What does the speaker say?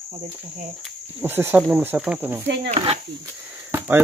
Quando ele tiver. Você sabe o nome dessa planta, não? Sei não, meu filho. Aí.